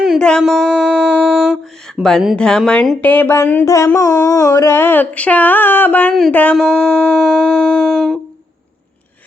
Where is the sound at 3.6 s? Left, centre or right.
Left.